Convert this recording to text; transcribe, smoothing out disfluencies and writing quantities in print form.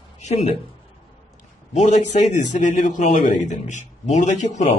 Şimdi buradaki sayı dizisi belli bir kurala göre gidilmiş. Buradaki kural